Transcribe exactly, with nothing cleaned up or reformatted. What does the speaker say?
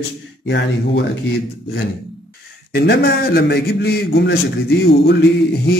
يعني هو أكيد غني. إنما لما يجيب لي جملة شكل دي ويقول لي he.